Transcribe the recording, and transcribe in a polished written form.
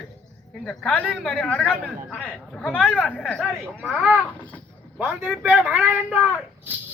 இந்த காலில் மறு அருகாமையில் சுகமாய் வாழ்க. சரி. அம்மா, வாழ்ந்திருப்பே மகனா என்றார்.